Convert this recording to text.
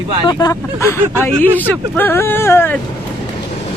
आई शपथ.